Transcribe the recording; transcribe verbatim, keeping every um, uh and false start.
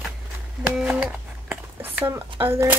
Then some other